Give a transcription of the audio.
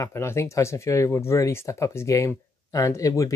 Happen. I think Tyson Fury would really step up his game, and it would be